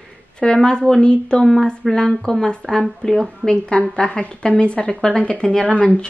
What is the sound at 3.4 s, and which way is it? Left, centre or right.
A woman's voice, left.